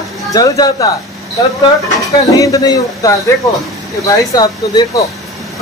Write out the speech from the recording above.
जल जाता, तब तक उसका नींद नहीं उठता। देखो ये भाई साहब तो देखो।